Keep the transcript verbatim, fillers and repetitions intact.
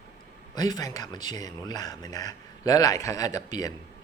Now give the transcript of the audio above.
เฮ้ยแฟนคลับมันเชียร์อย่างล้นหลามเลยนะ แล้วหลายครั้งอาจจะเปลี่ยน